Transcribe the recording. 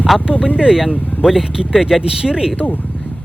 Apa benda yang boleh kita jadi syirik tu?